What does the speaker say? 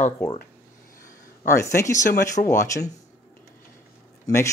Power cord. All right, thank you so much for watching. Make